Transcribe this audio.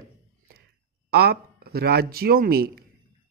आप राज्यों में।